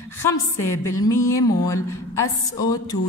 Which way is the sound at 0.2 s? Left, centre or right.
Centre.